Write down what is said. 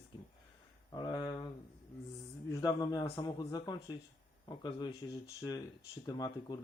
Ale już dawno miałem samochód zakończyć. Okazuje się, że trzy tematy, kurde.